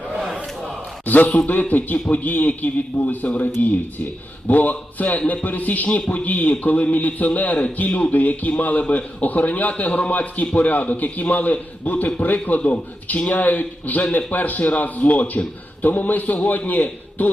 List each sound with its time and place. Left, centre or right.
1.0 s a man's voice: left
9.2 s a man's voice: left